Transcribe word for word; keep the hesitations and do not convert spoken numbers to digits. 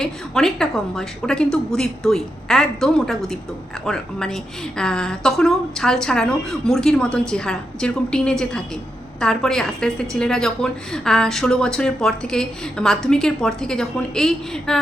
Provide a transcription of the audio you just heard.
অনেকটা কম বয়স, ওটা কিন্তু গুদীপ্তই, একদম ওটা গুদীপ্ত। মানে তখনও ছাল ছাড়ানো মুরগির মতন চেহারা, যেরকম টিনেজে থাকে। তারপরে আস্তে আস্তে ছেলেরা যখন ষোলো বছরের পর থেকে, মাধ্যমিকের পর থেকে যখন এই।